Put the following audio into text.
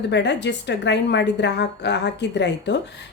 ಬೇಡ, just grind ಮಾಡಿದರೆ ಹಾಕಿದ್ರೆ ಆಯಿತು.